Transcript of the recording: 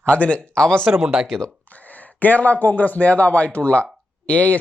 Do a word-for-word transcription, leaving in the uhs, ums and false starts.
അതിന് അവസരമുണ്ടാക്കിയത്. കേരള കോൺഗ്രസ് നേതാവായിട്ടുള്ള എ.